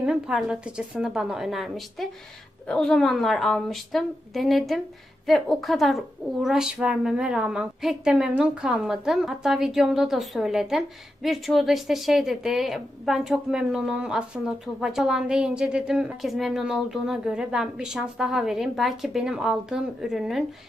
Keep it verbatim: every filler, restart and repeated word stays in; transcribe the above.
Parlatıcısını bana önermişti. O zamanlar almıştım, denedim ve o kadar uğraş vermeme rağmen pek de memnun kalmadım. Hatta videomda da söyledim. Birçoğu da işte şey dedi, ben çok memnunum aslında Tuğba falan deyince dedim herkes memnun olduğuna göre ben bir şans daha vereyim. Belki benim aldığım ürünün